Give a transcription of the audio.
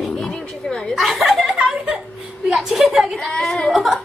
Eating chicken nuggets. We got chicken nuggets after school.